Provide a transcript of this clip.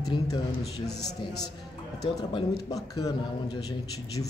30 anos de existência. Então é um trabalho muito bacana, onde a gente divulga.